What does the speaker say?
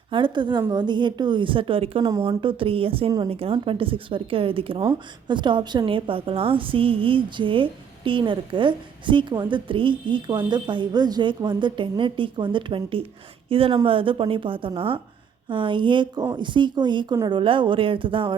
அடுத்தது நம்ம வந்து A to Z வரைக்கும் நம்ம 1 2 3 அசைன் பண்ணிக்கிறோம். 26 வரைக்கும் எழுதிக்கிறோம். First option A பார்க்கலாம். CEJ டீன்னு இருக்குது. சிக்கு வந்து 3, இக்கு வந்து 5, ஜேக்கு வந்து 10, டிக்கு வந்து 20. இதை நம்ம இது பண்ணி பார்த்தோன்னா ஏக்கும் சிக்கும் ஈக்கும் நடுவில் ஒரு எழுத்து தான்.